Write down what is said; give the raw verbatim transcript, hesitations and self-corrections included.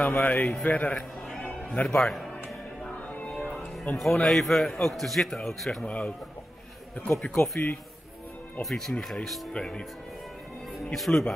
Gaan wij verder naar de bar. Om gewoon even ook te zitten ook, zeg maar ook. Een kopje koffie of iets in die geest, ik weet het niet. Iets vloeibaar.